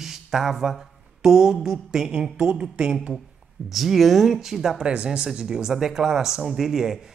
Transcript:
Estava em todo o tempo diante da presença de Deus. A declaração dele é: